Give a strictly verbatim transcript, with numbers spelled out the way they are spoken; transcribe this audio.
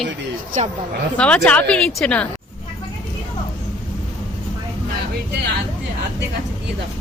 বাবা চাপই নিচ্ছে না।